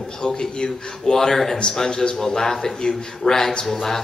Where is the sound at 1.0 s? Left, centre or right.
Centre.